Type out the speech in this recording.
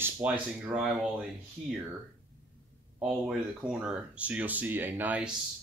Splicing drywall in here all the way to the corner, so you'll see a nice